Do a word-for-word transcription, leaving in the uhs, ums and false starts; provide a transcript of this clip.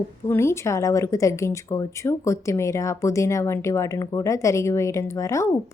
ఉప్పుని చాలా వరకు తగ్గించుకోవచ్చు. కొత్తిమీర, పుదీనా వంటి వాటిని కూడా తరిగి వేయడం ద్వారా ఉప్పు.